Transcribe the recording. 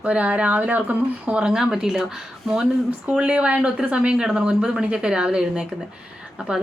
രാവിലെ അവർക്കൊന്നും ഉറങ്ങാൻ പറ്റിയില്ല. മോൻ സ്കൂൾ ലീവ് ആയതുകൊണ്ട് ഒത്തിരി സമയം കിടന്നു. 9 മണിക്കൊക്കെ രാവിലെ എഴുന്നേൽക്കുന്നത്. അപ്പോൾ അത്.